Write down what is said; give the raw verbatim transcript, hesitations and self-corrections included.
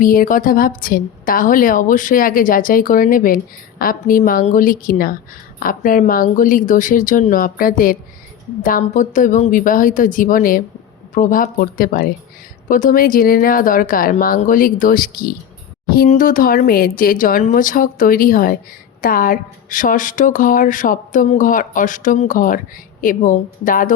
বিয়ের কথা ভাবছেন? তাহলে অবশ্যই আগে যাচাই করে নেবেন আপনি মাঙ্গলিক কিনা। আপনার মাঙ্গলিক দোষের জন্য আপনাদের দাম্পত্য এবং বিবাহিত জীবনে প্রভাব পড়তে পারে। প্রথমেই জেনে নেওয়া দরকার মাঙ্গলিক দোষ কী। হিন্দু ধর্মে যে জন্মছক তৈরি হয় তার ষষ্ঠ ঘর, সপ্তম ঘর, অষ্টম ঘর এবং দ্বাদশ।